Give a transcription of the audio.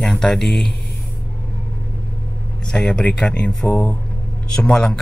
Yang tadi saya berikan info semua lengkap.